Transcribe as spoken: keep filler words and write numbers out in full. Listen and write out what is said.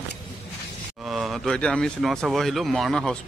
তো এতিয়া আমি চিনেমা চাব আহিলোঁ মৰাণা।